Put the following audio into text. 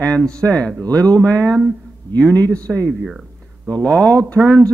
And said, "Little man, you need a Savior." The law turns